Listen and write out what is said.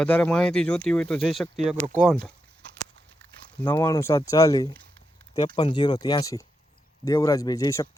વધારે માહિતી જોતી હોય તો જય શક્તિ એગ્રો કોંઢ, 99740 53083, દેવરાજભાઈ, જય શક્તિ.